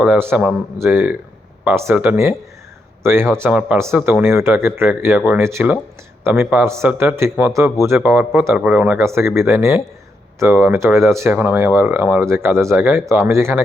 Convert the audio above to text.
চলে আসছে আমার যে পার্সেলটা নিয়ে। তো এই হচ্ছে আমার পার্সেল। তো উনি ওইটাকে ট্র্যাক ইয়া করে নিচ্ছিল। তো আমি পার্সেলটা ঠিকমতো বুঝে পাওয়ার পর তারপরে ওনার কাছ থেকে বিদায় নিয়ে তো আমি চলে যাচ্ছি এখন আমি আবার আমার যে কাজের জায়গায়। তো আমি যেখানে।